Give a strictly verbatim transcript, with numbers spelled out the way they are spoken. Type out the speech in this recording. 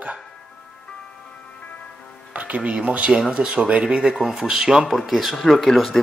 Porque vivimos llenos de soberbia y de confusión, porque eso es lo que los demás